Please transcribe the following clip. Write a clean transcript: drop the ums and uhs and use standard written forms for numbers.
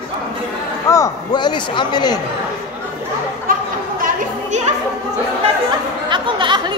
Oh, Bu Elis ambilin. Aku nggak ahli.